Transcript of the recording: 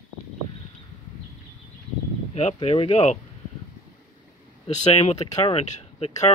Yep, here we go. The same with the current. The current.